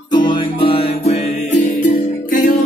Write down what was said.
Going my way.